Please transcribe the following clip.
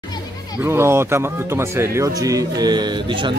Bruno Tomaselli, oggi 19.